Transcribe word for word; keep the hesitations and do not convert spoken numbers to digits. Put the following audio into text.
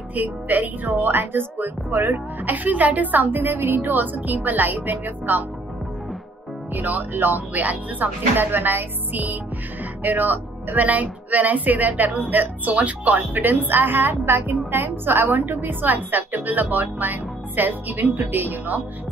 Thing very raw and just going for it. I feel that is something that we need to also keep alive when we have come, you know, long way. And this is something that when I see, you know, when I when I say that that was uh, so much confidence I had back in time. So I want to be so acceptable about myself even today, you know.